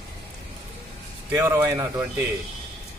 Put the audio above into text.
తీవ్రమైనటువంటి.